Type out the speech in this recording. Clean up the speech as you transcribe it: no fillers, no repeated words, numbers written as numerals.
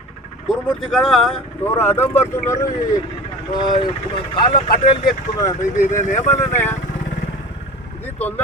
కురుమూర్తి కాడ ఎవరు అడ్డం పడుతున్నారు, కాళ్ళ కట్టెలు చెక్కుతున్నారు. ఇది నేను ఏమన్నా, ఇది తొందర.